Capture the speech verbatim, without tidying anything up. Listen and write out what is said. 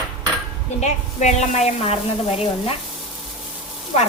ഇതിന്റെ വെള്ളമയം മാറുന്നത് വരെ ഒന്ന്.